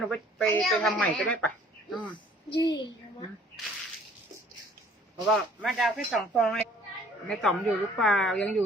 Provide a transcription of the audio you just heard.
หนูไปทำใหม่ก็ได้ปะ ยี่ เพราะว่าแม่ดาวแค่สองฟองเองแม่ต๋อมอยู่หรือเปล่ายังอยู่